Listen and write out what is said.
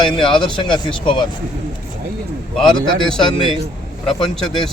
ఆయన్ని ఆదర్శంగా తీసుకోవాలి. భారతదేశాన్ని ప్రపంచ దేశ.